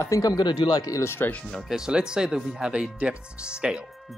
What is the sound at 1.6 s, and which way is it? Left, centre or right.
Speech, centre.